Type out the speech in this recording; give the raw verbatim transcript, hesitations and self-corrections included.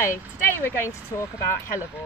Today we're going to talk about hellebore.